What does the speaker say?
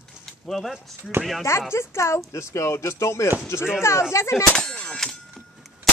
Well, that screwed That Three on top. just go. Just go. Just don't miss. Just don't Just go. miss. It doesn't matter now.